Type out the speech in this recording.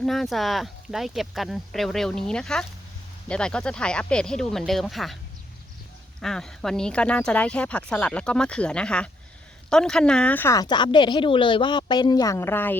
น่าจะได้เก็บกันเร็วๆนี้นะคะ เดี๋ยวแต่ก็จะถ่ายอัปเดตให้ดูเหมือนเดิมค่ะ วันนี้ก็น่าจะได้แค่ผักสลัดแล้วก็มะเขือนะคะ ต้นคะน้าค่ะ จะอัปเดตให้ดูเลยว่าเป็นอย่างไร